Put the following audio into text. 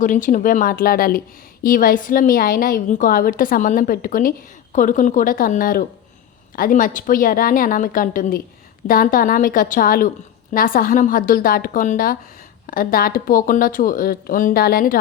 గురించి నువ్వే మాట్లాడాలి. ఈ వయసులో మీ ఆయన ఇంకో ఆవిడతో సంబంధం పెట్టుకుని కొడుకును కూడా కన్నారు, అది మర్చిపోయారా అని అనామిక అంటుంది. దాంతో అనామిక చాలు, నా సహనం హద్దులు దాటిపోకుండా ఉండాలని.